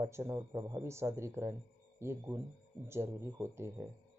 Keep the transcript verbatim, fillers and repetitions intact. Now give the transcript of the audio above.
वाचन और प्रभावी सादरीकरण, ये गुण जरूरी होते हैं।